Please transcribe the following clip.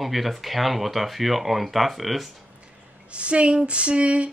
Wir das Kernwort dafür und das ist 星期。